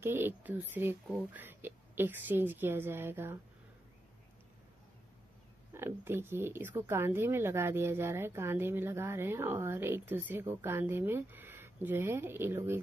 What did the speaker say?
के एक दूसरे को एक्सचेंज किया जाएगा। अब देखिए इसको कांधे में लगा दिया जा रहा है, कांधे में लगा रहे हैं और एक दूसरे को कांधे में जो है ये लोग।